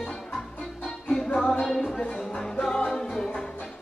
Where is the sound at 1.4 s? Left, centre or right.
Centre.